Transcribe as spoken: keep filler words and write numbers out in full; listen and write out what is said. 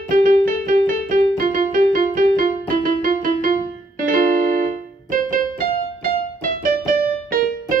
(no speech)